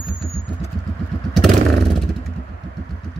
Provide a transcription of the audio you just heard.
(no speech)